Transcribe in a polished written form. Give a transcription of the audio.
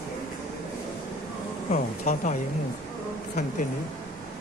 哦，超大萤幕看电影。